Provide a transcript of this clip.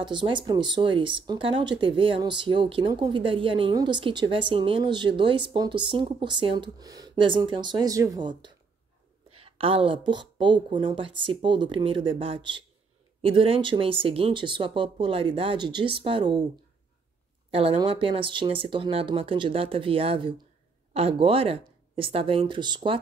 Mais promissores, um canal de TV anunciou que não convidaria nenhum dos que tivessem menos de 2,5% das intenções de voto. Alla por pouco não participou do primeiro debate, e durante o mês seguinte sua popularidade disparou. Ela não apenas tinha se tornado uma candidata viável, agora estava entre os quatro.